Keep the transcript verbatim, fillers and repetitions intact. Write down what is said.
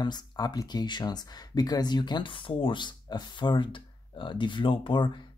applications, because you can't force a third uh, developer.